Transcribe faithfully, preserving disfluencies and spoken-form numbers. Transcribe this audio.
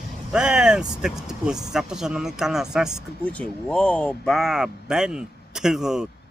Więc tego typu zapraszam na mój kanał, zasubskrybujcie. Łoba, Ben,